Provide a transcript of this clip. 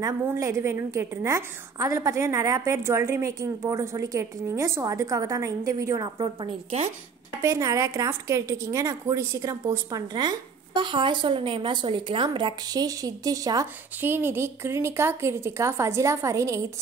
மூணில் எது வேணும்னு கேட்டிருந்தேன். அதில் பார்த்தீங்கன்னா நிறையா பேர் ஜுவல்லரி மேக்கிங் போட சொல்லி கேட்டிருந்தீங்க. ஸோ அதுக்காக தான் நான் இந்த வீடியோ நான் அப்லோட் பண்ணியிருக்கேன். நிறையா பேர் நிறையா கிராஃப்ட் கேட்டிருக்கீங்க. நான் கூடி சீக்கிரம் போஸ்ட் பண்ணுறேன். இப்போ ஹாய் சொல்ல நேம்லாம் சொல்லிக்கலாம். ரக்ஷி, சித்திஷா, ஸ்ரீநிதி, கிருணிகா, கிருத்திகா, ஃபஜிலா ஃபரீன் 8th.